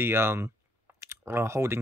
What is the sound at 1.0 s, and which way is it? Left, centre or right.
Speech, right.